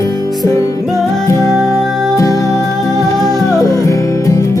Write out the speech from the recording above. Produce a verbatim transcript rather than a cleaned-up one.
เสมอ